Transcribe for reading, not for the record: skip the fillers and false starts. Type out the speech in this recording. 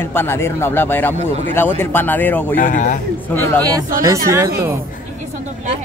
El panadero no hablaba, era mudo, porque la voz del panadero hago yo, solo la voz. Es cierto. Es que son doblajes.